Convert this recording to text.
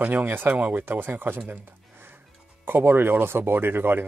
전용에 사용하고 있다고 생각하시면 됩니다. 커버를 열어서 머리를 가리는.